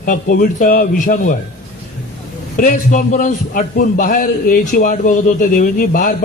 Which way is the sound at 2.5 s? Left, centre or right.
Left.